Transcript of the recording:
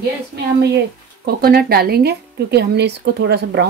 ये इसमें हम ये कोकोनट डालेंगे क्योंकि हमने इसको थोड़ा सा ब्राउन।